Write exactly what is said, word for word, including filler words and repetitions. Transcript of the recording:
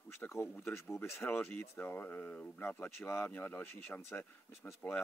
Už takovou údržbu by se dalo říct. Jo. Lubná tlačila, měla další šance, my jsme spoléhali.